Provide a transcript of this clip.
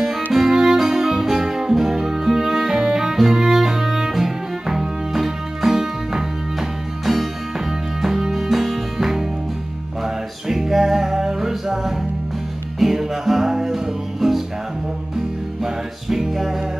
My sweet gal resides in the Highlands of Scotland. My sweet gal.